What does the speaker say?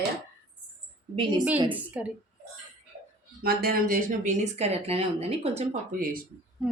Beans curry. Beans curry. మధ్యాహ్నం చేసిన beans curry అట్లనే ఉందని కొంచెం పప్పు చేసిన.